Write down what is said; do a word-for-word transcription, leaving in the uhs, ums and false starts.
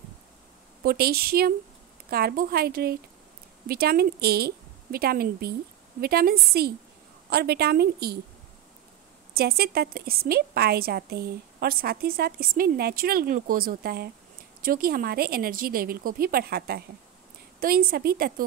Potassium, carbohydrate, vitamin A, vitamin B, vitamin C और vitamin E जैसे तत्व इसमें पाए जाते हैं। और साथ ही साथ इसमें नेचुरल ग्लूकोज होता है जो कि हमारे एनर्जी लेवल को भी बढ़ाता है। तो इन सभी तत्वों।